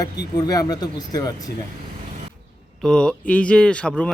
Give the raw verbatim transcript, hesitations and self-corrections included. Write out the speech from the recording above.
কি করবে আমরা তো বুঝতে পারছি না। তো এই যে সাবরুম।